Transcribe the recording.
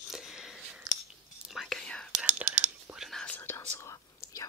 Man kan ju vända den på den här sidan så gör.